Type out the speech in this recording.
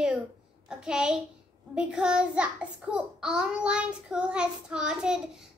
Okay? Because online school has started.